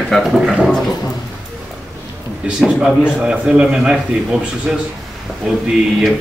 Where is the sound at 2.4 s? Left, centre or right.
Centre.